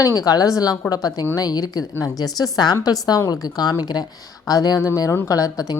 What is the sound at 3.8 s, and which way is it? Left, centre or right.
Speech, left.